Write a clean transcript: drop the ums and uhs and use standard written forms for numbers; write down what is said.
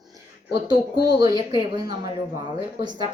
Ото коло, яке ви намалювали, ось так.